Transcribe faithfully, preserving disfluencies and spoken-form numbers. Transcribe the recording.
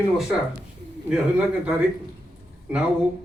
ವರ್ಷ ಹದಿನಾಲ್ಕನೇ ತಾರೀಕು ನಾವು.